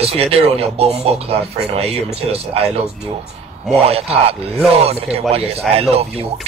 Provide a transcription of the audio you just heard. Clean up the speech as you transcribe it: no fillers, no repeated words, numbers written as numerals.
So you're there on your bumboclaat friend, when you hear me tell you say I love you. More you talk loud, make everybody say I love you too.